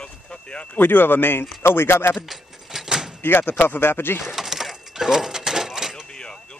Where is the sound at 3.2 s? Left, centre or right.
Left.